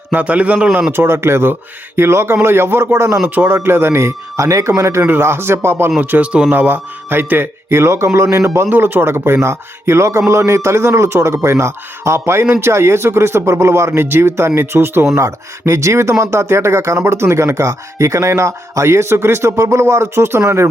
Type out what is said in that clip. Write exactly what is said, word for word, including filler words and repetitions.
నా తల్లిదండ్రులు నన్ను చూడట్లేదు, ఈ లోకంలో ఎవ్వరు కూడా నన్ను చూడట్లేదని అనేకమైనటువంటి రహస్య పాపాలు నువ్వు చేస్తూ ఉన్నావా? అయితే ఈ లోకంలో నిన్ను బంధువులు చూడకపోయినా, ఈ లోకంలో నీ తల్లిదండ్రులు చూడకపోయినా, ఆ పైనుంచి ఆ యేసుక్రీస్తు ప్రభుల వారు నీ జీవితాన్ని చూస్తూ ఉన్నాడు. నీ జీవితం అంతా తేటగా కనబడుతుంది కనుక ఇకనైనా ఆ యేసుక్రీస్తు ప్రభుల వారు చూస్తున్న.